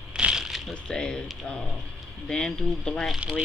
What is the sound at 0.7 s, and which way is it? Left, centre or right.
Speech, centre.